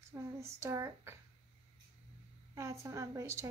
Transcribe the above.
Some of this dark, add some unbleached.